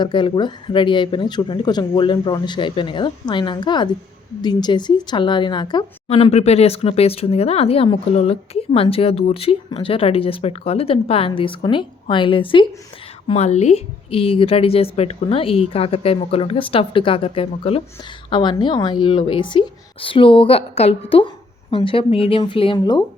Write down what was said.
కాకరకాయలు కూడా రెడీ అయిపోయినాయి చూడండి, కొంచెం గోల్డెన్ బ్రౌనిష్ అయిపోయినాయి కదా. అయినాక అది దించేసి చల్లారినాక మనం ప్రిపేర్ చేసుకున్న పేస్ట్ ఉంది కదా, అది ఆ ముక్కలలోకి మంచిగా దూర్చి మంచిగా రెడీ చేసి పెట్టుకోవాలి. దాన్ని ప్యాన్ తీసుకుని ఆయిల్ వేసి మళ్ళీ ఈ రెడీ చేసి పెట్టుకున్న ఈ కాకరకాయ ముక్కలు ఉంటాయి కదా, స్టఫ్డ్ కాకరకాయ ముక్కలు, అవన్నీ ఆయిల్లో వేసి స్లోగా కలుపుతూ మంచిగా మీడియం ఫ్లేమ్లో.